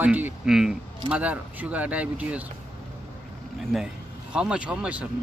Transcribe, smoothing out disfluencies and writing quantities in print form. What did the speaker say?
Mother, sugar, diabetes. नहीं। How much, sir?